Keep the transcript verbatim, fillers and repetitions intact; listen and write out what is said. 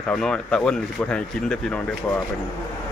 เฒ่าน้อยตาอ้นสิบ่ให้กินเด้อพี่น้องเด้อเพราะว่าเพิ่น